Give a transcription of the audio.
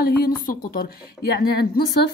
هي نص القطر، يعني عند نصف.